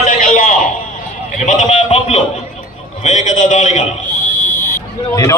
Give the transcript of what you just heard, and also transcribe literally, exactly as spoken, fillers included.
ಇಲ್ಲಿ ಮತ್ತೊಮ್ಮೆ ಬಬ್ಲು ವೇಗದ ದಾಳಿಗಾರ.